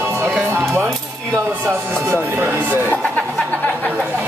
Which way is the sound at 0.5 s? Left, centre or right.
Right.